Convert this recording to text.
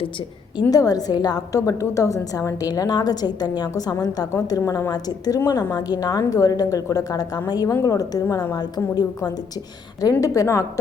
இந்த வரிசையில் அக்டோபர் 2017 நாக சைத்தன்யாவுக்கும் சமந்தாக்கும் திருமணமாச்சு. திருமணமாகி 4 வருடங்கள் கூட கடக்காமல் இவங்களோட திருமண வாழ்க்கை முடிவுக்கு வந்துச்சு. ரெண்டு பேரும்.